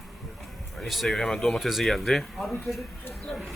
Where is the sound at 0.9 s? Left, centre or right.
Centre.